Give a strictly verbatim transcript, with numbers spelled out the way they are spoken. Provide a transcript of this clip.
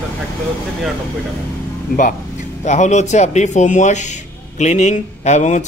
থাকবে হচ্ছে নিরানব্বই টাকা। বাহ, তাহলে হচ্ছে আপনি foam wash, cleaning এবং হচ্ছে।